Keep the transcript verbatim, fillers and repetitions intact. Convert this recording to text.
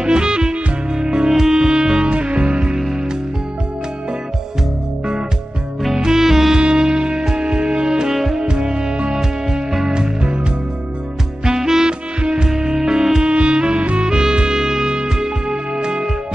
(no speech)